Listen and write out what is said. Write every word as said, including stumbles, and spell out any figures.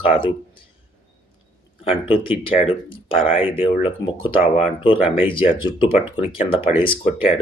కాదు అంటూ తిట్టాడు. పరాయి దేవుళ్లకు మొక్కుతావా అంటూ రమేజా జుట్టు పట్టుకుని కింద పడేసి కొట్టాడు.